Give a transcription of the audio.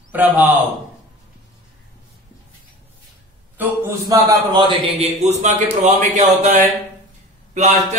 प्रभाव। तो ऊष्मा का प्रभाव देखेंगे। ऊष्मा के प्रभाव में क्या होता है? प्लास्टर।